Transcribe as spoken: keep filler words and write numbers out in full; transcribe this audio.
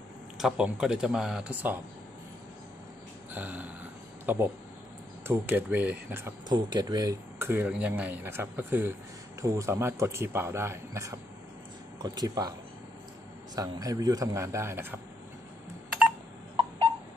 ครับผมก็เดี๋ยวจะมาทดสอบ อา ระบบ True Gateway นะครับ True Gateway คือยังไงนะครับ ก็คือ True สามารถกดคีย์เปล่าได้นะครับ กดคีย์เปล่า สั่งให้วิทยุทำงานได้นะครับ